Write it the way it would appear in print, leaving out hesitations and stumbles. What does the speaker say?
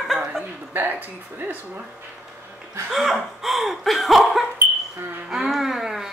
I use the back teeth for this one.